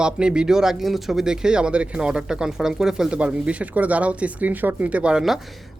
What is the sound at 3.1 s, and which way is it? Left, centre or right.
Speech, right.